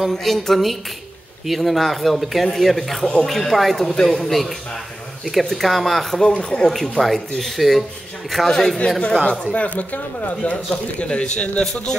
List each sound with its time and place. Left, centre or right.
0.1 s speech: centre
6.3 s speech: left
6.7 s speech: centre
8.5 s a man's voice: centre
11.6 s a man's voice: centre